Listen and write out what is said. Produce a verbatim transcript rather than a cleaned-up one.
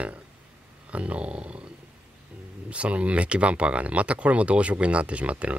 あの、そのメッキバンパーがね、またこれも同色になってしまってる。